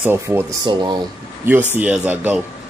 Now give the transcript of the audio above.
So forth and so on. You'll see as I go.